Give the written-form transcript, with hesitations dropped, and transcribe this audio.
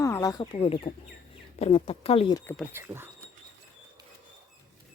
அழகாக பூ எடுக்கும். பாருங்கள், தக்காளி இருக்குது, பறிச்சுக்கலாம்.